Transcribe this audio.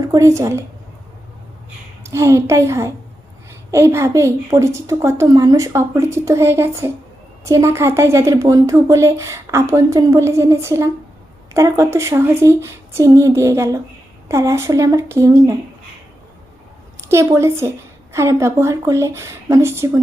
করেই চলে। হ্যাঁ, এটাই হয়। এইভাবেই পরিচিত কত মানুষ অপরিচিত হয়ে গেছে। চেনা খাতায় যাদের বন্ধু বলে, আপনজন বলে জেনেছিলাম, তারা কত সহজেই চিনিয়ে দিয়ে গেল তারা আসলে আমার কেউই নয়। কে বলেছে খারাপ ব্যবহার করলে মানুষ জীবন